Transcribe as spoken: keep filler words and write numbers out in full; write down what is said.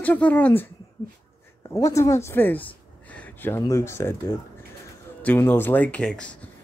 What's my space? Jean-Luc said, dude. Doing those leg kicks.